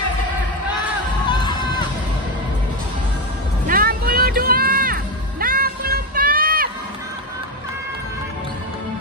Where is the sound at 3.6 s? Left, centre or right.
Right.